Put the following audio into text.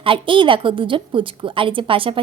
আর এই দেখো দুজন পুচকু, আর এই যে পাশাপাশি।